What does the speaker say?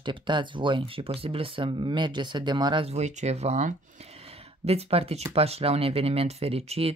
Așteptați voi și posibil să mergeți să demarați voi ceva. Veți participa și la un eveniment fericit.